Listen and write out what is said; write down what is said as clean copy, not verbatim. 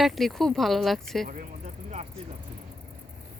Exactly, খুব ভালো লাগছে। ঘরের মধ্যে তুমি আসতেই যাচ্ছি না।